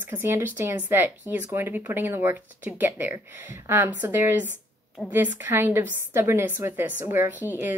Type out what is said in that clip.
Because he understands that he is going to be putting in the work to get there. So there is this kind of stubbornness with this where he